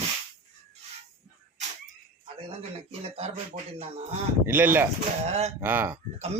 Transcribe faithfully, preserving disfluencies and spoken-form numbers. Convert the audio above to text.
அதுக்கு தான் சொன்னேன், கீழே தார்பாய் போட்டிருந்தானா. இல்லை இல்லை. ஆ. கம்மி.